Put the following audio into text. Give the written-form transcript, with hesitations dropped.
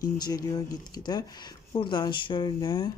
İnceliyor gitgide. Buradan şöyle.